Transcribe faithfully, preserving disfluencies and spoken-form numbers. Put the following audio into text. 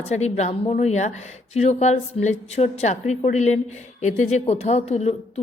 আচারী ব্রাহ্মণ হইয়া চিরকাল ম্লেচ্ছর চাকরি করিলেন, এতে যে কোথাও।